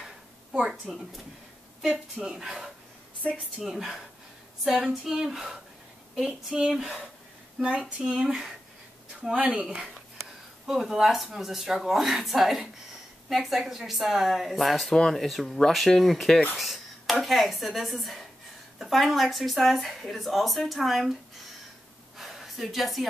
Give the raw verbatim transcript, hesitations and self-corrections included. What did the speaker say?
fourteen, fifteen, sixteen, seventeen, eighteen, nineteen, twenty. Oh, the last one was a struggle on that side. Next exercise. Last one is Russian kicks. Okay, so this is the final exercise. It is also timed. So Jesse,